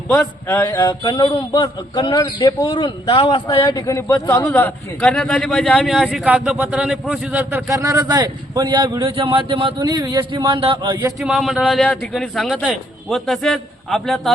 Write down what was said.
बस कन्नडहून बस कन्नड डेपोवरून 10 वाजता या ठिकाणी बस चालू करण्यात आली पाहिजे. आम्ही अशी कागदपत्राने प्रोसिजर तर करणारच आहे, पण या व्हिडिओच्या माध्यमातूनही एसटी महामंडळाला या ठिकाणी सांगत आहे व तसेच आपल्या.